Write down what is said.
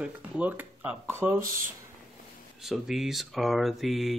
Quick look up close. So these are the